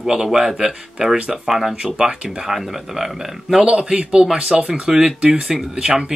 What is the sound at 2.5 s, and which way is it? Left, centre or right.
Speech, centre.